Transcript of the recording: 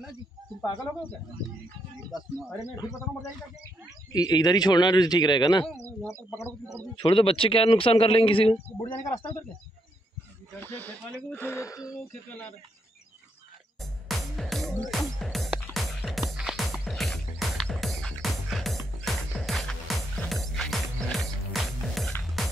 तुम पागल हो गए क्या? अरे मैं फिर बता रहा हूँ, मर जाएगा क्या? इधर ही छोड़ना ठीक रहेगा ना। यहाँ पर पकड़ो, पकड़ो। छोड़ दो, बच्चे क्या नुकसान कर लेंगे किसी को। बुड़ जाने का रास्ता है उधर क्या? इधर से खेत वाले को भी छोड़ दो, तो खेत वाला आ रहा है।